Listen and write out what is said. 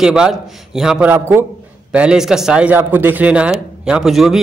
के बाद यहाँ पर आपको पहले इसका साइज आपको देख लेना है। यहाँ पर जो भी।